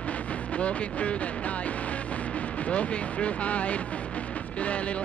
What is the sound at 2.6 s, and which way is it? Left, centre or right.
Speech, left.